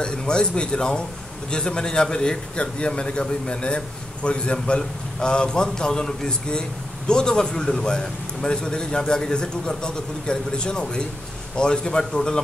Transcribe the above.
Invoice भेज रहा हूँ तो जैसे मैंने यहाँ पे रेट कर दिया, मैंने कहा भाई मैंने for example 1000 rupees के दो दफ़ा फ्यूल डलवाया है, तो मैंने इसको देखा यहाँ पे आके जैसे टू करता हूँ तो खुद कैलकुलेशन हो गई और इसके बाद टोटल।